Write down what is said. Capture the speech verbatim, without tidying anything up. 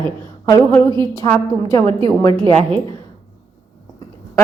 हळूहळू ही छाप तुमच्यावरती उमटली आहे.